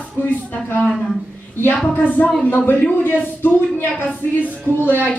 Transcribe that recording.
Из стакана. Я показал на блюде студня косые скулы.